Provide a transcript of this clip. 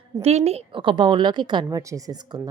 దీన్ని ఒక బౌల్లోకి కన్వర్ట్ చేసేసుకుందాం.